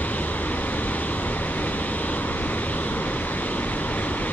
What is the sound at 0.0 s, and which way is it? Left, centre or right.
Vehicle, left.